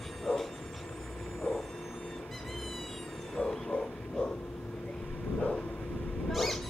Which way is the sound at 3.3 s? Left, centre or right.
Centre.